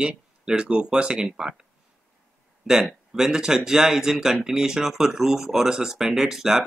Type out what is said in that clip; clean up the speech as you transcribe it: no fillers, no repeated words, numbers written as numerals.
Okay, let's go for second part. Then, when the chajja is in continuation of a roof or a suspended slab,